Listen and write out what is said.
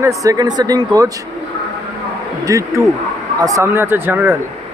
Second sitting coach D2, আর সামনে আছে general.